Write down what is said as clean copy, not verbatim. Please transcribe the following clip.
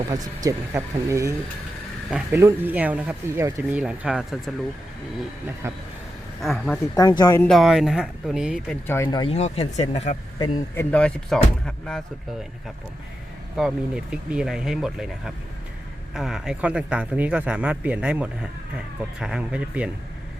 2017 นะครับคันนี้ อ่ะเป็นรุ่น EL นะครับ EL จะมีหลังคาซันสลูปอย่างนี้นะครับ อ่ะมาติดตั้งจอ Android นะฮะ ตัวนี้เป็นจอ Android ยี่ห้อ Transcend นะครับ เป็น Android 12 นะครับ ล่าสุดเลยนะครับผม ก็มี Netflix มีอะไรให้หมดเลยนะครับ ไอคอนต่างๆ ตรงนี้ก็สามารถเปลี่ยนได้หมดนะฮะกดค้างมันก็จะเปลี่ยน